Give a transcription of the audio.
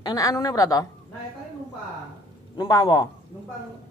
Enak anune ora to? Nah, tadi numpang. Numpang apa? Numpang.